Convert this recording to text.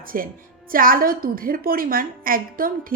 চাল ও দুধের পরিমাণ একদম ঠিক।